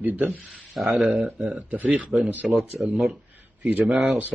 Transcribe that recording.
جدا على التفريق بين صلاة المرء في جماعة.